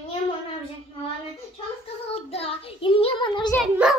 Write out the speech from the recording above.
Мне можно взять Милана. Что она сказала да. И мне можно взять.